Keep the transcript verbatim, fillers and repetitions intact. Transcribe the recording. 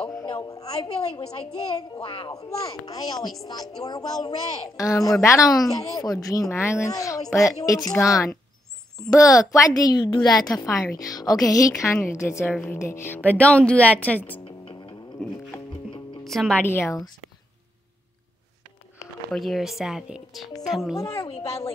No, I really wish I did. Wow. What? I always thought you were well-read. Um, we're battling for Dream Island, but it's gone. Book, why did you do that to Fiery? Okay, he kind of deserved it, but don't do that to somebody else. Or you're a savage to me. So What are we battling?